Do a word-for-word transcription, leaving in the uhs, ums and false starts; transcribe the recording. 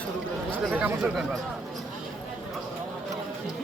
কামড়।